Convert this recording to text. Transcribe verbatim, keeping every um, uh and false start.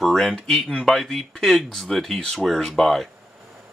And eaten by the pigs that he swears by.